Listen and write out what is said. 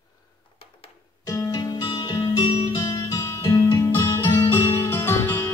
(no speech)